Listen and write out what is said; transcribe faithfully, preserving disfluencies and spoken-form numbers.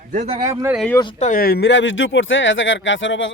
যে জায়গায় আপনার এই ওষুধটা, এই মিরাভিস ডিউ পড়ছে, এ জায়গার গাছের।